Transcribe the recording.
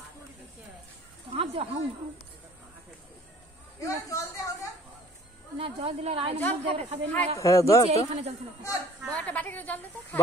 না জল দিলে রায় মুখ খাবে না। হ্যাঁ, দাও। এইখানে জল। একটা বাটি করে জল দে তো।